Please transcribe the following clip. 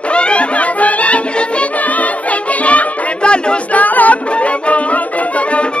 Imballu s lɛrab.